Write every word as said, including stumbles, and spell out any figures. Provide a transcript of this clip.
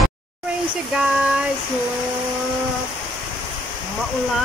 Rain siya, guys. Look. Maulan.